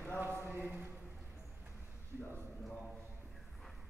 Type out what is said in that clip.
She loves me. She loves me not.